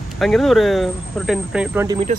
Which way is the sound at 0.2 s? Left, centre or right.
Centre.